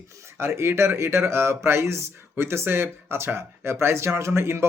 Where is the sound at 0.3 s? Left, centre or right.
Right.